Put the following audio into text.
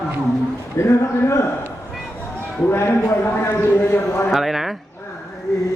เดี๋ยวนะครับเดี๋ยว ดูแลนักมวยครับให้นั่งที่ให้เรียบร้อย อะไรนะ